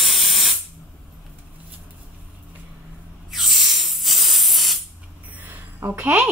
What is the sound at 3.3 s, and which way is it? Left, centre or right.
Spray, centre.